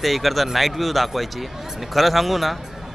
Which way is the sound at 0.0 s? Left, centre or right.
Centre.